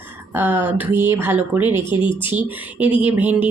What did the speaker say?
ধুয়ে ভালো করে রেখে দিচ্ছি। এদিকে ভেন্ডি।